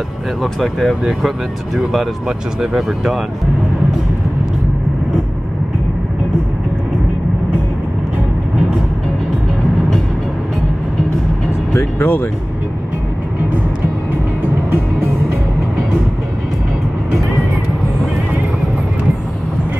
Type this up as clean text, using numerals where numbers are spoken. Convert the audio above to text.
It looks like they have the equipment to do about as much as they've ever done. It's a big building.